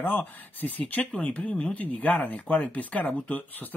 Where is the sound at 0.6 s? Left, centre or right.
Left.